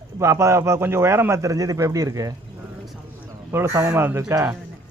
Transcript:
இப்போ அப்போ கொஞ்சம் உயரமாக தெரிஞ்சது, இப்போ எப்படி இருக்குது? இவ்வளோ சமமாக இருந்திருக்கா?